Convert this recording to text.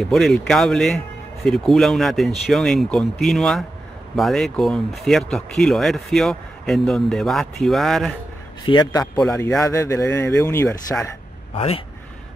Por el cable circula una tensión en continua, ¿vale? Con ciertos kilohercios, en donde va a activar ciertas polaridades del LNB universal, ¿vale?